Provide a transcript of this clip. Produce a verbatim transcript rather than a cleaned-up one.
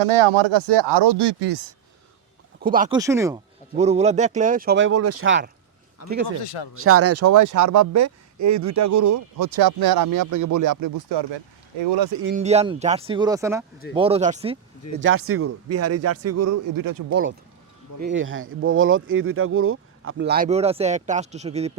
এখানে আমার কাছে আরও দুই পিস খুব আকর্ষণীয় গরুগুলো, দেখলে সবাই বলবে সার, ঠিক আছে, সার, হ্যাঁ সবাই সার ভাববে। এই দুইটা গরু হচ্ছে আপনার, আমি আপনাকে বলি আপনি বুঝতে পারবেন, এগুলো আছে ইন্ডিয়ান জার্সি গরু আছে না, বড় জার্সি, জার্সি গরু, বিহারি জার্সি গরু। এই দুইটা হচ্ছে বলদ, এই হ্যাঁ বলদ। এই দুইটা গরু আপনার লাইভ ওয়েট আছে একটা আটশো কেজি।